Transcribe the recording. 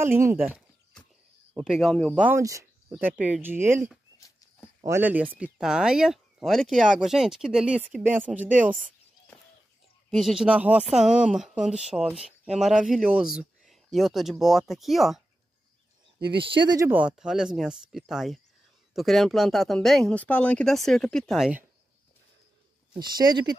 Linda. Vou pegar o meu balde, eu até perdi ele. Olha ali as pitaias. Olha que água, gente, que delícia, que bênção de Deus. Vi gente na roça ama quando chove, é maravilhoso. E eu tô de bota aqui, ó. De vestido e de bota. Olha as minhas pitaias. Tô querendo plantar também nos palanques da cerca pitaia. Encher de pitaia.